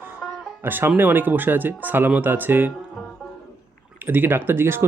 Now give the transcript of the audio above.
আর সামনে অনেকে বসে আছে, সালামত আছে। এদিকে ডাক্তার জিজ্ঞেস।